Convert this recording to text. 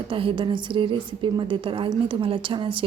आहे धनश्री रेसिपीमध्ये. तर आज मी तुम्हाला छान असे.